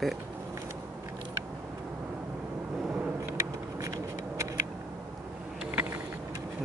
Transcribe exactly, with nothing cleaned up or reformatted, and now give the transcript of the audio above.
It.